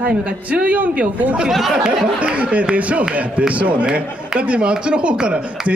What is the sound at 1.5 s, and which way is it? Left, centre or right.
Speech, centre.